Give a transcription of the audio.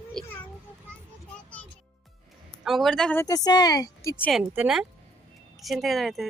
আমাকে বাড়ি দেখা যাইতেছে কিচেন, তাই না? কিচেন থেকে দেখা।